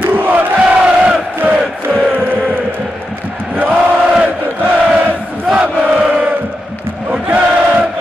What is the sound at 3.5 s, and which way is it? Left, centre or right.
Chant, right.